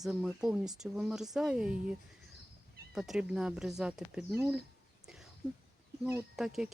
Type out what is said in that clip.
Зими повністю вимерзає, її потрібно обрізати під нуль. Ну, так як